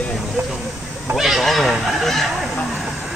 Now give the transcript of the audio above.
Gọi gió về.